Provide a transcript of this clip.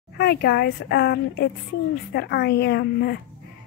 Hi guys, it seems that I am